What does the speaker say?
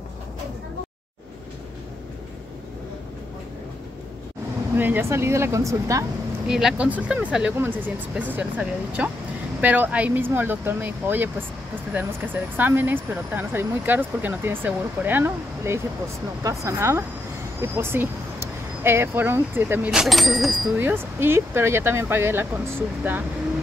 Miren, ya salí de la consulta y la consulta me salió como en 600 pesos, ya les había dicho. Pero ahí mismo el doctor me dijo, oye, pues te tenemos que hacer exámenes, pero te van a salir muy caros porque no tienes seguro coreano. Le dije, pues no pasa nada. Y pues sí, fueron 7,000 pesos de estudios, pero ya también pagué la consulta.